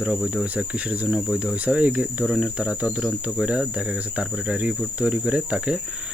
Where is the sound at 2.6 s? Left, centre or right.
Right.